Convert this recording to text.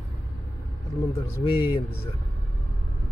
هذا المنظر زوين بزاف.